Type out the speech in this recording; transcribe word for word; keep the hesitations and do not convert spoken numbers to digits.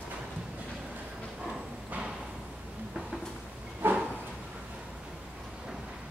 (no speech)